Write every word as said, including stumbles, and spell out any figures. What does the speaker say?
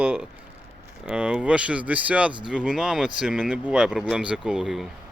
В шістдесят з двигунами цими не буває проблем з екологією.